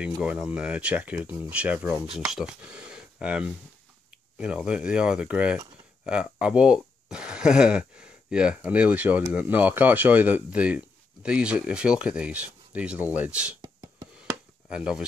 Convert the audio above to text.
Going on there, checkered and chevrons and stuff. You know, they are the great. I won't. Yeah, I nearly showed you that. No, I can't show you these. If you look at these, these are the lids, and obviously.